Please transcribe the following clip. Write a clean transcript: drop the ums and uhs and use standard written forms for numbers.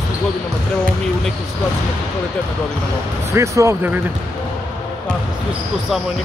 Godinama trebamo mi u nekim situacijama kvalitetno da odigramo. Svi su ovde, vidim. Tako, svi su tu, samo je.